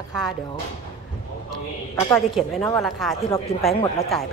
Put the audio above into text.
ราคาเดี๋ยว ป้าต้อยจะเขียนไว้นะว่าราคาที่เรากินไปทั้งหมดเราจ่ายไป